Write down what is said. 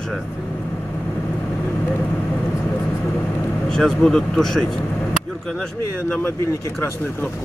Сейчас будут тушить. Юрка, нажми на мобильнике красную кнопку.